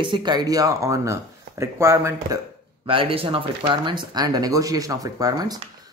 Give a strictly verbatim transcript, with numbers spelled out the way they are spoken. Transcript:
Basic idea on requirement, validation of requirements and negotiation of requirements.